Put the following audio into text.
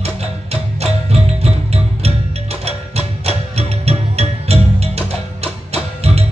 (no speech)